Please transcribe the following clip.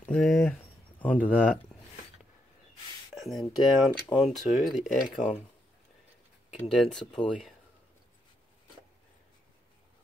There, onto that, and then down onto the aircon condenser pulley.